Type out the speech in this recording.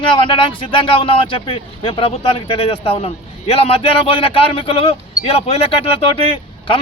వండడానికి సిద్ధంగా ఉన్నామని చెప్పి మేము ప్రభుత్వానికి తెలియజేస్తా ఉన్నాం. ఇలా మధ్యాహ్న భోజన కార్మికులు ఇలా పొయ్యిల కట్టెలతోటి.